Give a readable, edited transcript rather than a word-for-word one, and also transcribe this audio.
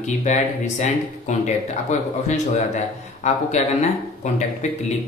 Keypad, recent, contact, आपको एक option show हो जाता है। आपको क्या करना है, कॉन्टैक्ट पे क्लिक।